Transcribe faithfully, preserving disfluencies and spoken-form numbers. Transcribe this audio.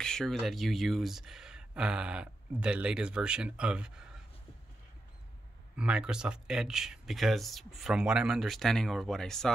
Sure that you use uh, the latest version of Microsoft Edge, because from what I'm understanding or what I saw,